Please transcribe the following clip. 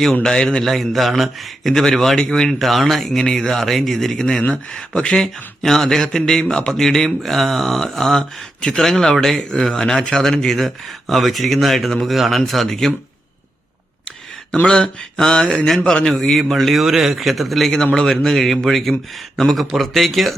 ഉണ്ടായിരുന്നില്ല എന്ത് പരിപാടിക്ക് വേണ്ടിയിട്ടാണ് ഇങ്ങനെ ഇത് അറേഞ്ച് ചെയ്തിരിക്കുന്നതെന്ന്. പക്ഷേ അദ്ദേഹത്തിന്റെയും ആ പത്നിയുടെയും ആ ചിത്രങ്ങൾ അവിടെ അനാച്ഛാദനം ചെയ്ത് വെച്ചിരിക്കുന്നതായിട്ട് നമുക്ക് കാണാൻ സാധിക്കും. ഞാൻ പറഞ്ഞു, ഈ മള്ളിയൂർ ക്ഷേത്രത്തിലേക്ക് നമ്മൾ വരുന്ന കഴിയുമ്പോഴേക്കും നമുക്ക് പുറത്തേക്ക്